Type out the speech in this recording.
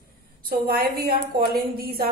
So why we are calling these are